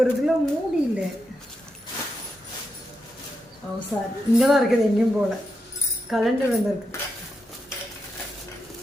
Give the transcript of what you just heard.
ஒரு இதில் மூடி இல்லை. ஓ சாரி, இங்கே தான் இருக்குது, எங்கேயும் போகல. கலண்டு வந்துருக்குது.